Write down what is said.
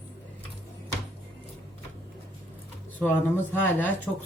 Soğanımız hala çok